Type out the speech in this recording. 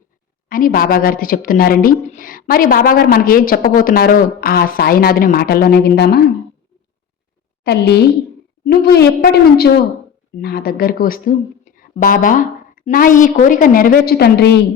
అని బాబాగారితో చెప్తున్నారండి. మరి బాబాగారు మనకి ఏం చెప్పబోతున్నారో ఆ సాయినాథుని మాటల్లోనే విందామా? తల్లి, నువ్వు ఎప్పటి నుంచో నా దగ్గరకు వస్తూ, బాబా నా ఈ కోరిక నెరవేర్చు తండ్రి.